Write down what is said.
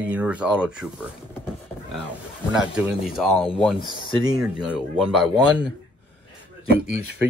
Universe Autotrooper. Now, we're not doing these all in one sitting. We're doing it one by one. Do each figure.